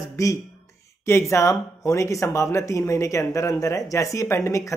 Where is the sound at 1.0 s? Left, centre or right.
Left.